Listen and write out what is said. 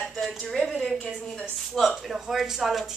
The derivative gives me the slope in a horizontal.